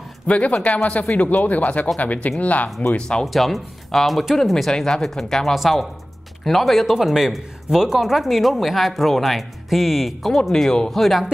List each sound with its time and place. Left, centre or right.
0.3 s speech: left
3.0 s speech: centre
3.3 s speech: centre
10.5 s speech: centre